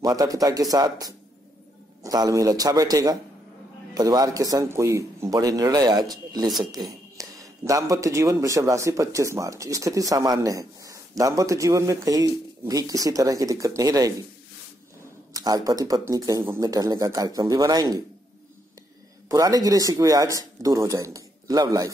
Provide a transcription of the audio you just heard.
माता पिता के साथ तालमेल अच्छा बैठेगा। परिवार के संग कोई बड़े निर्णय आज ले सकते हैं। दाम्पत्य जीवन वृषभ राशि 25 मार्च, स्थिति सामान्य है। दाम्पत्य जीवन में कहीं भी किसी तरह की दिक्कत नहीं रहेगी। आज पति पत्नी कहीं घूमने टहलने का कार्यक्रम भी बनाएंगे। पुराने गिले शिकवे आज दूर हो जाएंगे। Love life.